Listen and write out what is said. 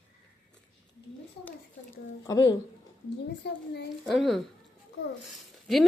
ডিমে সব আজকাল। কবে? ডিমে সব নাই। হুম। কো? ডিম।